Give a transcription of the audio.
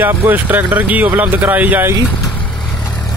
आपको इस ट्रैक्टर की उपलब्ध कराई जाएगी।